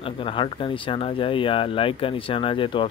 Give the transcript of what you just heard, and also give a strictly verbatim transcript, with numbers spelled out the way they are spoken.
अगर हार्ट का निशान आ जाए या लाइक का निशान आ जाए तो आप।